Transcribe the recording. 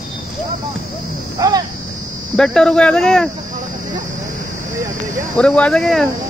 बेटा रुको आ गया, पूरे वो आ गया।